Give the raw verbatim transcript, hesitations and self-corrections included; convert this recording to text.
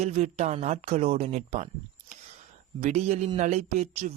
வீட்டான் ஆட்களோடு நிற்பான். விடியலின் அழைப்பேற்று.